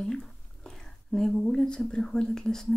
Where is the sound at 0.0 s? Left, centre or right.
Centre.